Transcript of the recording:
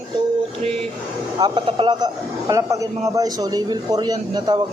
2, 3, apat na palapag yan mga bay. So level 4 yan, natawag.